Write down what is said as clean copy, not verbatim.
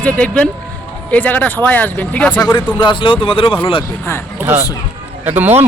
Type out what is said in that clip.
যে দেখবেন এই জায়গাটা সবাই আসবেন, ঠিক আছে? আশা করি তোমরা আসলেও তোমাদেরও ভালো লাগবে। হ্যাঁ, অবশ্যই। একদম মন।